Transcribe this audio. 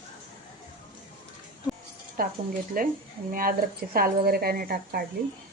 टाकून घेतलं. मी अद्रकची साल वगैरे काही नाही काढली.